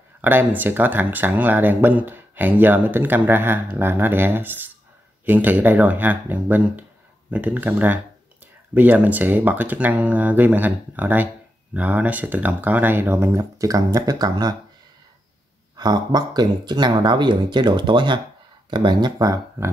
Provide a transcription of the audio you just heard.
Ở đây mình sẽ có thẳng sẵn là đèn pin, hẹn giờ, máy tính, camera ha, là nó để hiển thị ở đây rồi ha, đèn pin, máy tính, camera. Bây giờ mình sẽ bật cái chức năng ghi màn hình ở đây. Đó, nó sẽ tự động có ở đây rồi, mình chỉ cần nhấp F cộng thôi. Hoặc bất kỳ một chức năng nào đó, ví dụ như chế độ tối ha, các bạn nhấp vào là.